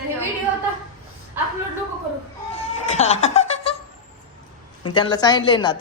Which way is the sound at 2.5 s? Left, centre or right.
Centre.